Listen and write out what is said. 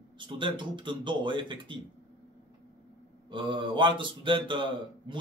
Student rupt în două, efectiv. O altă studentă.